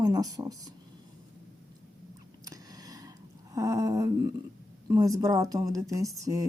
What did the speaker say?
Насос. Ми з братом в дитинстві.